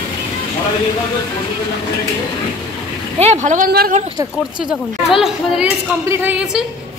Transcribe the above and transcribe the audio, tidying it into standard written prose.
এ ভালো গান বার করো একটা করছে যখন। চলো আমাদের রিলস কমপ্লিট হয়ে গেছে।